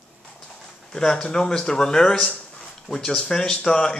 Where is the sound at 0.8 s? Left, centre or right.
Centre.